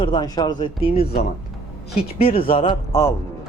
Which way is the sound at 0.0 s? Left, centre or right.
Centre.